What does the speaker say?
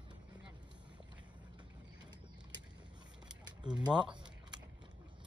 うまっ。